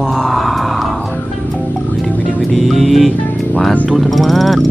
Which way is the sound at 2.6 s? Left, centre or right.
Centre.